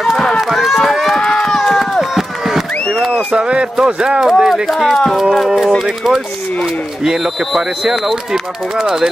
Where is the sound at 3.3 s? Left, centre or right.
Right.